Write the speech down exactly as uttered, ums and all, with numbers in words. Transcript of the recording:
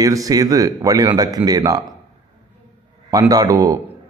செய்து வழி நடக்கின்றேனா? மன்றாடுவோம்.